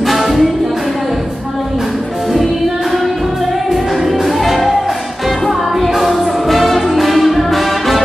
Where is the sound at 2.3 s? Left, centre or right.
Centre.